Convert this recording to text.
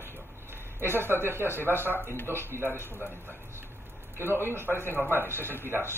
Esa estrategia se basa en dos pilares fundamentales, que hoy nos parecen normales. Es el pilar